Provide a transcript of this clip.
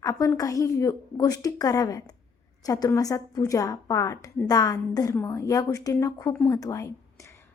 आपण काही गोष्टी कराव्यात. चातुर्मासात पूजा पाठ, दान, धर्म या गोष्टींना खूप महत्त्व आहे.